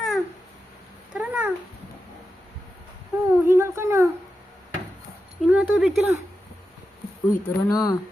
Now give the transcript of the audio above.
Tara na. Oh, hingal ka na. Inom na tubig, tara. Uy, tara na.